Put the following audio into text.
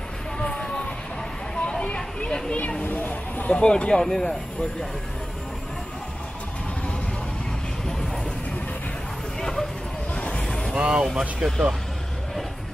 ກໍເບີດຽວນີ້ແຫຼະ ເບີດຽວ. 와우, 맛있겠다.